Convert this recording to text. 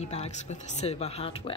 Bags with silver hardware.